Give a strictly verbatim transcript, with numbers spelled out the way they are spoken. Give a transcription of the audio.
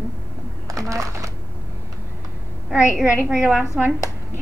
Much. All right, you ready for your last one?